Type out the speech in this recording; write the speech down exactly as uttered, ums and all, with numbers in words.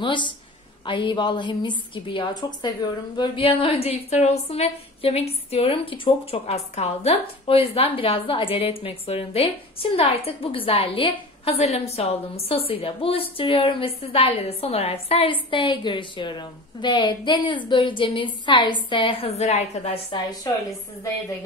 Ay vallahi mis gibi ya. Çok seviyorum. Böyle bir an önce iftar olsun ve yemek istiyorum ki çok çok az kaldı. O yüzden biraz da acele etmek zorundayım. Şimdi artık bu güzelliği hazırlamış olduğumuz sosuyla buluşturuyorum ve sizlerle de son olarak serviste görüşüyorum. Ve deniz börülcemiz servise hazır arkadaşlar. Şöyle sizlere de